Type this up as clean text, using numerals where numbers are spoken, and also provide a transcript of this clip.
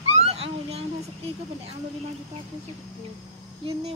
Pada ang punya ang rezeki ke pada ang lu 5 juta aku segitu. Ini.